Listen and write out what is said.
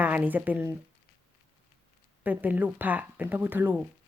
น้านี่จะเป็นรูปพระเป็นพระพุทธรูป